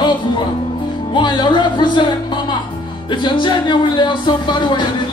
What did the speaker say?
Love one. Why you represent mama? If you genuinely have somebody where you did.